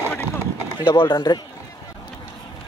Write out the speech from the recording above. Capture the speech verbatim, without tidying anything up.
இந்த பால் run rate.